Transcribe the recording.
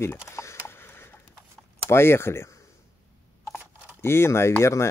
Поехали. И, наверное,